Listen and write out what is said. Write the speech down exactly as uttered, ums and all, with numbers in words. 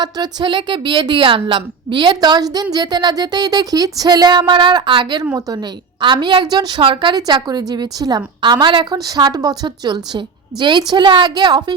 মাত্র ছেলেকে বিয়ে দিয়ে আনলাম। বিয়ের দশ দিন যেতে না যেতেই দেখি ছেলে আমার আর আগের মতো নেই। আমি একজন সরকারি চাকরিজীবী ছিলাম, আমার এখন ষাট বছর চলছে। যেই ছেলে আগে অফিস।